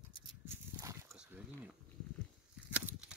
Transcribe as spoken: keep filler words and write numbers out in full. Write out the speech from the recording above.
Questo lo elimino.